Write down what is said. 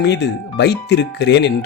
மீது வைத்திருக்கிறேன் என்று.